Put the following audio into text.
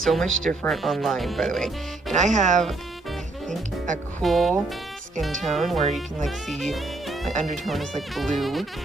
So much different online, by the way. And I have, I think, a cool skin tone where you can like see my undertone is like blue.